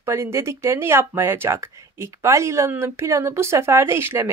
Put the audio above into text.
İkbal'in dediklerini yapmayacak. İkbal yılanının planı bu sefer de işlemeyecek.